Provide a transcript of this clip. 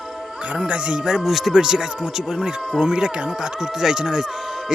কারণ গাইস এইবারে বুঝতে পেরেছি গাইস 25 মানে ক্রমিকটা কেন কাজ করতে চাইছে না গাইস।